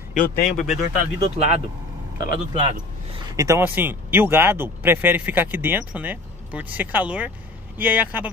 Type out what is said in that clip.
Eu tenho, o bebedor tá ali do outro lado. Tá lá do outro lado. Então assim, e o gado prefere ficar aqui dentro, né? Por ser calor. E aí acaba.